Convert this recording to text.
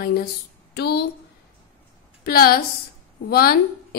-2 plus 1.